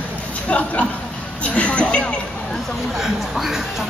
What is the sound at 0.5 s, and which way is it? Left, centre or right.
A man's voice, left.